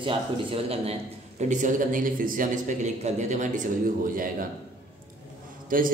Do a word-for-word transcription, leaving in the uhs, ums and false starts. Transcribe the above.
आपको डिसेबल करना है तो डिसेबल करने के लिए फिर से हम इस पर क्लिक कर दें तो हमारा डिसेबल भी हो जाएगा। तो इस।